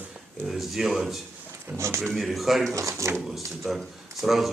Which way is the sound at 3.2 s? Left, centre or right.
Centre.